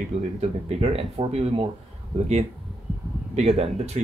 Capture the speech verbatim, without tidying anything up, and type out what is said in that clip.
P will be a little bit bigger, and four P will be more, will again bigger than the three.